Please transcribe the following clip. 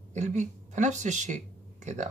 ال B. فنفس الشيء كده.